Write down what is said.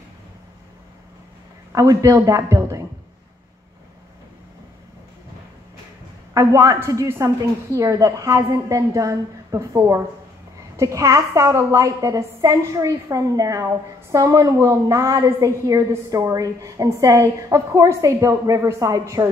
I would build that building. I want to do something here that hasn't been done before. To cast out a light that a century from now, someone will nod as they hear the story and say, of course they built Riverside Church.